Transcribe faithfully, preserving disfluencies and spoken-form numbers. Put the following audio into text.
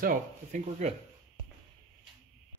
So I think we're good.